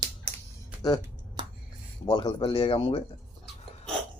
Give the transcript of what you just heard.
বল খেলতে পারলি আম্মুকে।